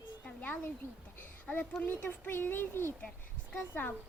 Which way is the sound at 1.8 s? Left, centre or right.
Left.